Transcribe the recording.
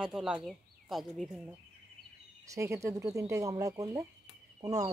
হয়তো লাগে কাজে বিভিন্ন, সেই ক্ষেত্রে দুটো তিনটে গামলা করলে কোনো।